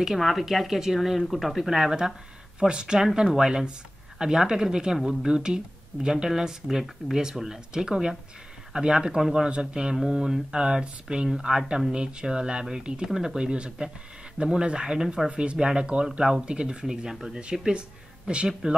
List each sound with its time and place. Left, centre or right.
0.2 s speech: centre
2.6 s speech: right
9.9 s speech: centre
13.5 s speech: right
16.8 s speech: centre